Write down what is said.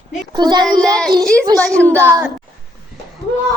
Kuzenler iş başında.